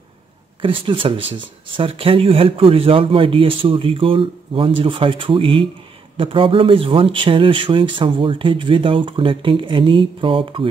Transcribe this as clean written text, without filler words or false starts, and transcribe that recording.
Crystal Services. Sir, can you help to resolve my DSO Rigol 1052E? The problem is one channel showing some voltage without connecting any probe to